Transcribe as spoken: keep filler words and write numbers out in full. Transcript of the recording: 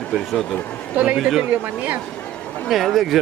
Περισσότερο. Το λέγεται τελειομανία. Ναι, δεν ξέρω.